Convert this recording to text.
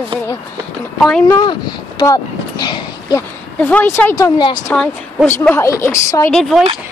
Video, and I'm not, but yeah, the voice I done last time was my excited voice.